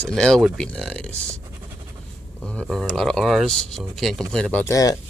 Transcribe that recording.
An L would be nice. Or a lot of R's, so we can't complain about that.